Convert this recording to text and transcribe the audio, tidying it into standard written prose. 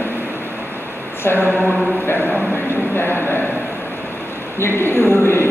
Salomon đã nói với chúng ta là những cái người.